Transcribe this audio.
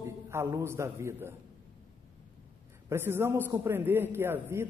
A luz da vida. Precisamos compreender que a vida